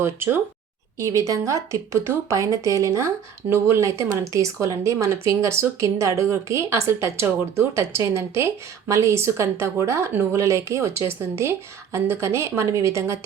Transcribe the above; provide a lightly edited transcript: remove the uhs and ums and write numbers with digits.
ఈ విధంగా తిప్పుతూ పైన తేలిన నువ్వులనైతే మనం తీసుకోవాలండి. మన ఫింగర్స్ కింద అడుగుకి అసలు టచ్ అవ్వకూడదు. టచ్ అయిందంటే మళ్ళీ ఇసుకంతా కూడా నువ్వులలోకి వచ్చేస్తుంది. అందుకనే మనం ఈ విధంగా.